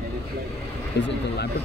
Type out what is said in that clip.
Is it the